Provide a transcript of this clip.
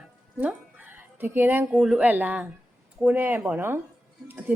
နော်တကယ်တမ်းကိုလိုအပ်လားကိုနဲ့ပေါ့နော်။